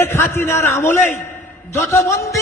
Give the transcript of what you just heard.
হাসিনার আমলেই যত মন্দির।